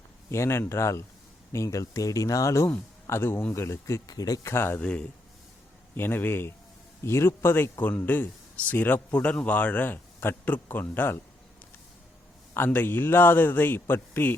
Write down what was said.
ஏனென்றால் நீங்கள் தேடினாலும் அது உங்களுக்கு கிடைக்காது. எனவே இருப்பதைக் கொண்டு சிறப்புடன் வாழ கற்றுக்கொண்டால் அந்த இல்லாததை பற்றி.